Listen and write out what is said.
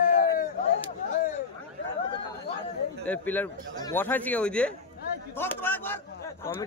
Player বসাইছে ওই দিয়ে। কমিটি।